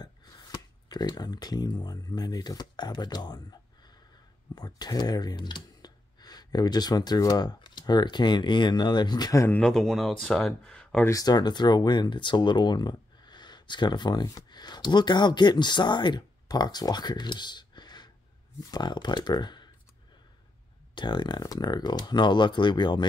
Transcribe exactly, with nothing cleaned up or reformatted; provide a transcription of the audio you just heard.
Great Unclean One, Mandate of Abaddon, Mortarion. Yeah, we just went through uh, Hurricane Ian. Now they've got another one outside, already starting to throw wind. It's a little one, but it's kind of funny. Look out, get inside! Poxwalkers. Bile Piper. Tallyman of Nurgle. No, luckily we all made